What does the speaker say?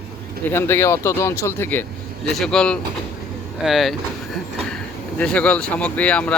এখান থেকে অত্যন্ত অঞ্চল থেকে যে সকল সামগ্রী আমরা।